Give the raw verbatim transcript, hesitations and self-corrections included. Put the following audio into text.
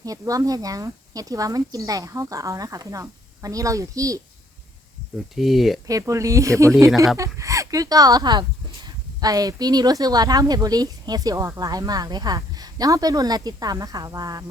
เห็ดรวมเห็ดหยังเห็ดที่ว่ามันกินได้เฮาก็เอานะคะ พี่น้อง วันนี้เราอยู่ที่ อยู่ที่ เพชรบุรี เพชรบุรีนะครับ คือเก่าอะค่ะ ไอปีนี้รู้สึกว่าทางเพชรบุรีเห็ดสิออกหลายมากเลยค่ะ เดี๋ยวเราไปลุ้นและติดตามนะคะว่า